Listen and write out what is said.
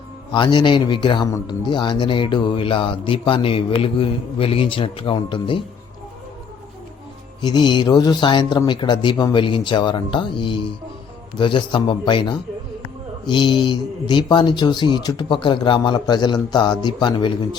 ఆంజనేయుని విగ్రహం ఉంటుంది. ఆంజనేయుడు ఇలా దీపాన్ని వెలిగించినట్లుగా ఉంటుంది. ఇది రోజు సాయంత్రం ఇక్కడ దీపం వెలిగించేవారంట ఈ ధ్వజస్తంభం పైన. ఈ దీపాన్ని చూసి ఈ చుట్టుపక్కల గ్రామాల ప్రజలంతా దీపాన్ని.